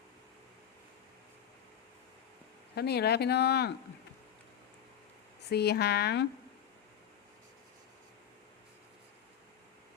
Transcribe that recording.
เท่านี้แหล้วพี่น้อง สี่หาง